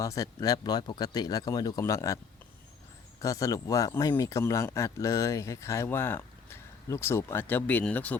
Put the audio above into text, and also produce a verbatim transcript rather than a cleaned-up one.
วาล์วเสร็จเรียบร้อยปกติแล้วก็มาดูกำลังอัด ก็สรุปว่าไม่มีกำลังอัดเลย คล้ายๆว่า ลูกสูบอาจจะบิ่นลูกสูบ